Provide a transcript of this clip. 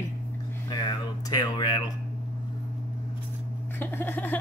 Yeah, a little tail rattle.